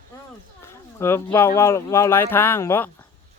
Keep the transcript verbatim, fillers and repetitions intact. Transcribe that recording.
เออเว้าเว้าเว้าหลายทางบ่